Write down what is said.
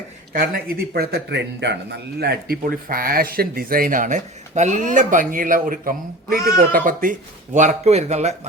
കാരണം ഇത് ഇപ്പോഴത്തെ ട്രെൻഡാണ്. നല്ല അടിപൊളി ഫാഷൻ ഡിസൈനാണ്. നല്ല ഭംഗിയുള്ള ഒരു കംപ്ലീറ്റ് ഗോട്ടപ്പത്തി വർക്ക് വരുന്നുള്ള.